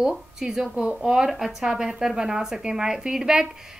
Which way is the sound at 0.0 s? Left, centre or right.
Centre.